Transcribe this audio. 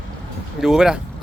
ดูไหมล่ะ